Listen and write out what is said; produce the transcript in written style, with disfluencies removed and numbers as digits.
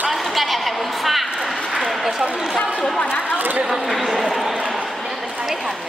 นั่นคือการแอบถ่ายมุมข้าง ชอบมุมข้างสวยกว่านะ ไม่ทัน